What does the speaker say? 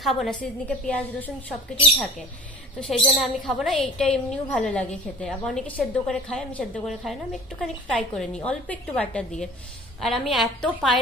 খাবো না, সিজনিকে পেঁয়াজ রসুন সব কিছুই থাকে, তো সেই জন্য আমি খাবো না। এইটা এমনিও ভালো লাগে খেতে। আবার অনেকে সেদ্ধ করে খায়, আমি সেদ্ধ করে খাই না, আমি একটুখানি ফ্রাই করে নিই অল্প একটু বাটার দিয়ে। আর আমি এত পায়ের